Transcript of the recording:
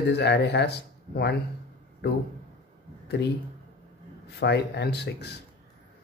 This array has 1, 2, 3, 5 and 6.